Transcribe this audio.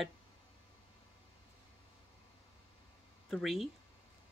3.